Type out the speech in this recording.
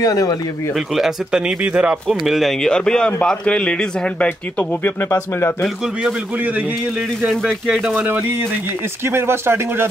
आने वाली है भैया। बिल्कुल, ऐसे तनी भी इधर आपको मिल जाएंगे। और भैया हम बात करें ladies hand bag की तो वो भी अपने पास मिल जाते हैं। बिल्कुल भैया बिल्कुल, ये देखिए ये ladies hand bag की आइटम आने वाली है। ये देखिए इसकी मेरे पास स्टार्टिंग हो जाती